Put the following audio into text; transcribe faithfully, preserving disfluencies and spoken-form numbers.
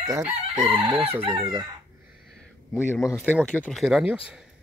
Están hermosas, de verdad. Muy hermosas. Tengo aquí otros geranios.